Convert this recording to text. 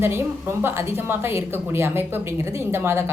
சிந்தனையும் ரொம்ப அதிகமாக இருக்கக்கூடிய அமைப்பு அப்படிங்கிறது இந்த மாத.